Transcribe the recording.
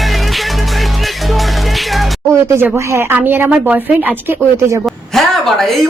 ওয়োতে যাবো। হ্যাঁ, আমি আর আমার বয়ফ্রেন্ড আজকে ওয়োতে যাবো। হ্যাঁ বাড়া, এই।